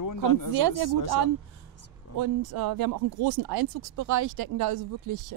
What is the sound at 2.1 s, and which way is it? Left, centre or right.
Speech, right.